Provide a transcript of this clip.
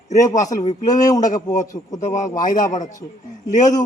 రేపు అసలు విప్లవమే ఉండకపోవచ్చు, కొంత వాయిదా పడవచ్చు, లేదు.